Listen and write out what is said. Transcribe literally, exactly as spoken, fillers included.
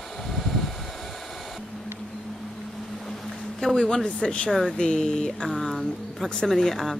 Okay, we wanted to show the um, proximity of